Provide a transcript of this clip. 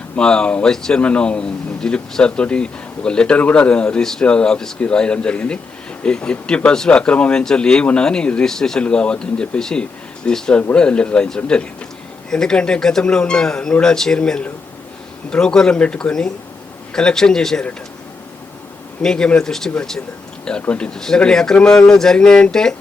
మా vice chairman Dilip sir తోటి ఒక లెటర్ కూడా రిజిస్ట్రార్ ఆఫీస్కి రాయడం జరిగింది. ఎట్టి పరిస్థితులు అక్రమ వెంచర్లు ఏవి ఉన్నా కానీ రిజిస్ట్రేషన్లు కావద్దని చెప్పేసి రిజిస్ట్రార్ కూడా లెటర్ రాయించడం జరిగింది. ఎందుకంటే గతంలో ఉన్న నూడా చైర్మన్లు బ్రోకర్లను పెట్టుకొని కలెక్షన్ చేశారట, మీకేమైనా దృష్టికి వచ్చిందా? అటువంటి ఎందుకంటే అక్రమాలు జరిగినాయంటే.